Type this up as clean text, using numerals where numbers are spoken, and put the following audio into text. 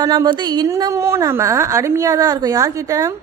நம்ம வந்து இன்னமும் நம்ம அடிமையாக தான் இருக்கோம். யார்கிட்ட?